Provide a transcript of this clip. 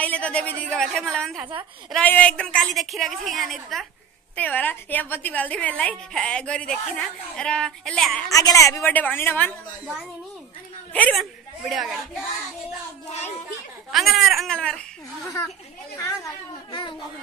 अहिले त देवी दिदीको भएको थियो, मलाई पनि थाहा छ। र यो एकदम काली देखिरहेको छ यहाँनिर त, त्यही भएर यहाँ बत्ती बाल्दिउँ यसलाई गोरी देखिन। र यसले आगेलाई ह्याप्पी बर्थडे भनिन भन्, फेरि भन् भिडियो अगाडि। अङ्गाल मार, अङ्गाल मार।